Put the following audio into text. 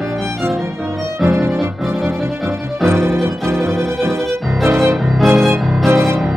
(no speech)